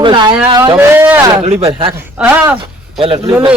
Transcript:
લાયા. લટડી ભાઈ, હા. હા. લટડી.